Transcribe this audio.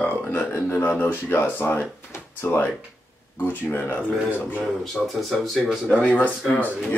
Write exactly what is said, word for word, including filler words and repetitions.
Out, and I, and then I know she got signed to like Gucci Mane after or some Man, man. shit. Shout out ten seventeen, rest in I mean, rest in peace. Yeah.